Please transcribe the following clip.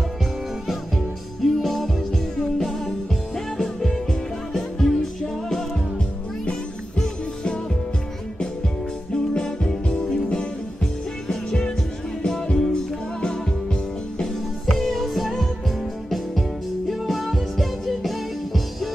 You always live your life, never thinking of the future. Prove yourself, your every move you make. Take the chances, win or lose. See yourself, you are the steps you take.